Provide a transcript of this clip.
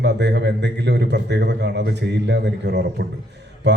അദ്ദേഹം എന്തെങ്കിലും ഒരു പ്രത്യേകത കാണാതെ ചെയ്യില്ല എന്ന് എനിക്കൊരു ഉറപ്പുണ്ട്. അപ്പോൾ.